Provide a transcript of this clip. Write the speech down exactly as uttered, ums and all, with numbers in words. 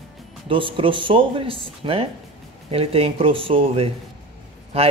dos crossovers, né? Ele tem crossover.